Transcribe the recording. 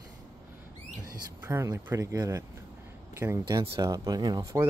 He's apparently pretty good at getting dents out, but you know, for